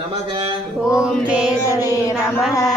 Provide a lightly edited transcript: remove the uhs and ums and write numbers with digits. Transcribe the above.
நமக. ஓம் வேதவே நமக.